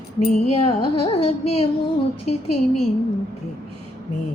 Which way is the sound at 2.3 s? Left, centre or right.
Left.